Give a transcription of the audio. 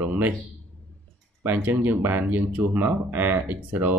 ងនេះ។ បាទអញ្ចឹងយើងបានយើងជួសមក ax0។